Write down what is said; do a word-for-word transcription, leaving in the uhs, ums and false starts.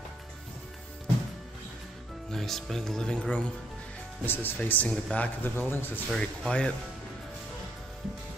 Nice big living room. This is facing the back of the building, so it's very quiet.